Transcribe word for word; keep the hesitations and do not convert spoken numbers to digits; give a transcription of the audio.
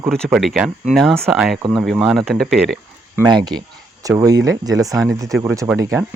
കുറിച്ച് പഠിക്കാൻ നാസ അയക്കുന്ന വിമാനത്തിന്റെ പേര്? മാഗി. ചൊവ്വയിലെ ജലസാന്നിധ്യത്തെക്കുറിച്ച് പഠിക്കാൻ.